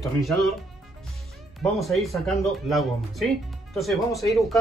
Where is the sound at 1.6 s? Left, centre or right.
Centre.